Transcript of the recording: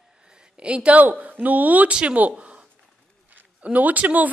Então, no último